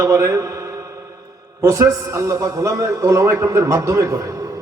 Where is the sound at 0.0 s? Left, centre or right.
Right.